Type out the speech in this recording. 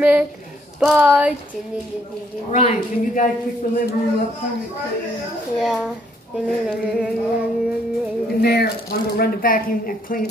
Bye. Ryan, can you guys pick the living room up for me, please? Yeah. In there, I'm gonna run the vacuum and clean.